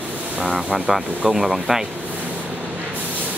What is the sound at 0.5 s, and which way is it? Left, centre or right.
Speech, centre.